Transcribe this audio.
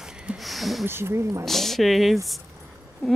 Was she reading my lips? Jeez.